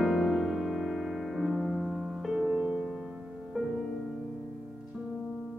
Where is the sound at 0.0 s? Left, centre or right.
Centre.